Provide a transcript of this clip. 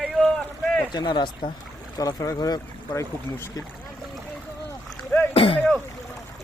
অচেনা রাস্তা, চলাফেরা করাই খুব মুশকিল।